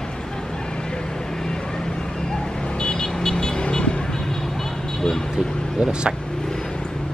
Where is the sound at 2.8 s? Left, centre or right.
Left.